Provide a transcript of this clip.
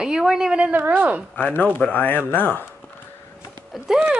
You weren't even in the room. I know, but I am now. Damn.